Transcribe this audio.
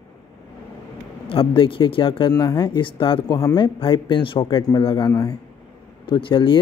अब देखिए क्या करना है, इस तार को हमें 5 पिन सॉकेट में लगाना है। तो चलिए।